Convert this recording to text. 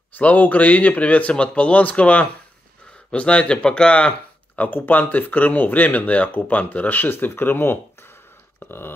Слава Украине! Привет всем от Полонского. Вы знаете, пока оккупанты в Крыму, временные оккупанты, рашисты в Крыму,